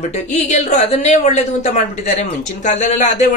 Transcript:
ಬಿಟ್ಟು ಈಗೆಲ್ಲರೂ ಅದನ್ನೇ ಒಳ್ಳೇದು ಅಂತ ಮಾಡ್ಬಿಟ್ಟಿದ್ದಾರೆ. ಮುಂಚಿನ ಕಾಲದಲ್ಲೆಲ್ಲ ಅದೇ.